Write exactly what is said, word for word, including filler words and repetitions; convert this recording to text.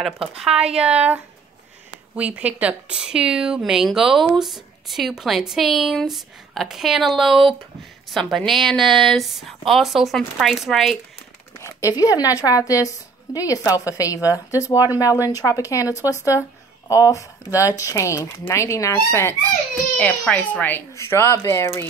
A papaya. We picked up two mangoes, two plantains, a cantaloupe, some bananas, also from Price Rite. If you have not tried this, do yourself a favor. This watermelon Tropicana Twister, off the chain. ninety-nine cents at Price Rite. Strawberry.